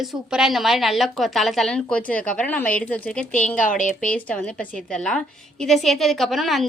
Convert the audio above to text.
சூப்பராக இந்த மாதிரி நல்லா தலை தலைன்னு கொதிச்சதுக்கப்புறம் நம்ம எடுத்து வச்சுருக்க தேங்காவோடைய பேஸ்ட்டை வந்து இப்போ சேர்த்துடலாம். இதை சேர்த்ததுக்கப்புறம் நான்.